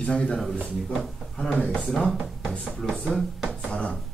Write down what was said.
이상이다라 그랬으니까 하나는 x랑 x 플러스 4랑.